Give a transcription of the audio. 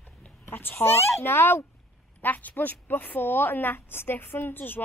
That's hot. No! That was before and that's different as well.